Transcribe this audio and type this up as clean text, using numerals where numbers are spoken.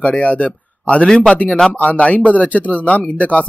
கிடையாது. அதுலயும் பாத்தீங்கன்னா அந்த 50 லட்சத்துல தான் இந்த காசை.